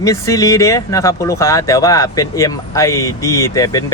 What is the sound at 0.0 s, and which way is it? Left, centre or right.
Speech, centre.